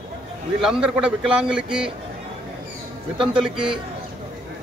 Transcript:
వీళ్ళందరూ కూడా వికలాంగులకి, వితంతులకి.